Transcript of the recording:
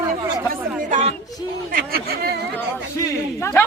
반갑습니다. 시작.